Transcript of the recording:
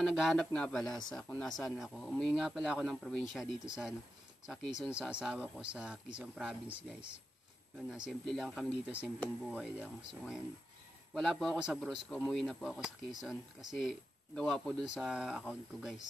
Naghahanap nga pala sa kung nasaan ako. Umuwi nga pala ako ng probinsya dito sa ano, sa Quezon, sa asawa ko sa Quezon Province, guys. Yun na, simple lang kami dito, simpleng buhay lang. So ngayon, wala po ako sa Brusko, umuwi na po ako sa Quezon kasi gawa po dun sa account ko, guys.